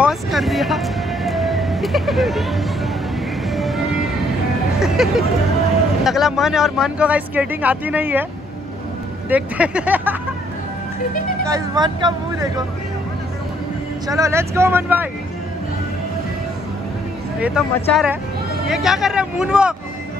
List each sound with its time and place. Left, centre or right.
0.0 s vehicle: centre
4.7 s music: centre
6.0 s speech: centre
9.3 s speech: centre
11.4 s speech: centre
14.0 s speech: centre
17.4 s speech: centre